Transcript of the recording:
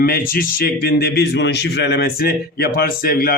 Meclis şeklinde biz bunun şifrelemesini yaparız sevgili.